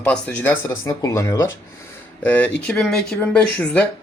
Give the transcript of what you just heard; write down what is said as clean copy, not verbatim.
Pastacılar sırasında kullanıyorlar. 2000 ve 2500'de.